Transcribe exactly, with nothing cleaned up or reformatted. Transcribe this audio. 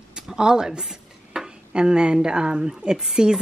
Olives. And then um, it's seasoned.